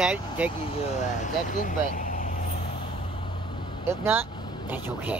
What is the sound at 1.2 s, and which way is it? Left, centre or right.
Speech, left.